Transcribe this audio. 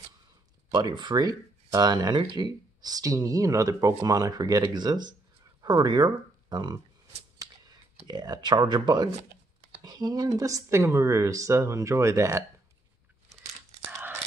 Butterfree, an Energy, Steenie, another Pokemon I forget exists, Herdier, yeah, Charjabug, and this Thingamaroo, so enjoy that.